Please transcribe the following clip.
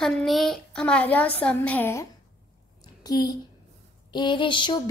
हमारा सम है कि A ratio.